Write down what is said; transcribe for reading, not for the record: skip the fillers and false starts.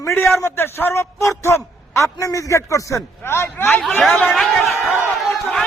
মিডিয়ার মধ্যে সর্বপ্রথম আপনি মিসগাইড করছেন। সেনাবাহিনীকে সর্বপ্রথম।